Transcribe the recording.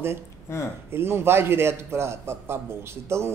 né? Ele não vai direto para a bolsa. Então,